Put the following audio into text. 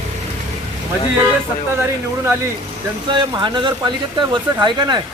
म्हणजे हे जे सत्ताधारी निवडून आली, त्यांचं या महानगरपालिकेत काय वचक आहे का नाही?